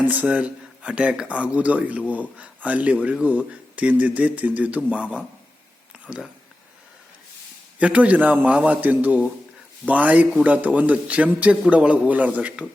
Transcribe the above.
Cancer attack ಆಗುವುದೋ ಇಲ್ವೋ ಅಲ್ಲಿವರೆಗೂ ತಿಂದಿದ್ದೇ ತಿಂದಿದ್ದು ಮಾವ. ಹೌದಾ? ಎಷ್ಟೋ ಜನ ಮಾವ ತಿಂದು ಬಾಯಿ ಕೂಡ ಒಂದು ಚಮಚೆ ಕೂಡ ಒಳಗೆ ಹೋಗಲಾರ್ದಷ್ಟು.